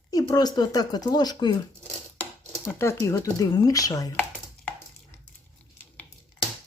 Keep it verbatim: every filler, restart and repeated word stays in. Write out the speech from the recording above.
І просто отак от ложкою, отак його туди вмішаю.